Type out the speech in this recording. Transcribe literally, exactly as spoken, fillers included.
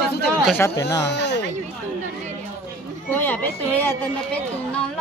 Tôi sắp đến nào. Cô ya bé tôi ya tên bé tôi nó.